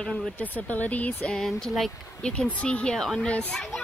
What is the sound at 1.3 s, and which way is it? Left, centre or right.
Speech, centre.